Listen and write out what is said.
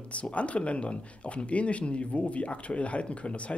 zu anderen Ländern auf einem ähnlichen Niveau wie aktuell halten können. Das heißt,